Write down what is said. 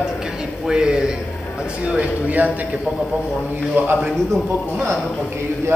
Y pues han sido estudiantes que poco a poco han ido aprendiendo un poco más, ¿no? Porque ellos ya